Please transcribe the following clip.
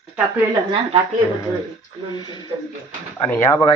टाकलेलं ना, टाकले होते 2-3 चमचे. आणि ह्या बघा.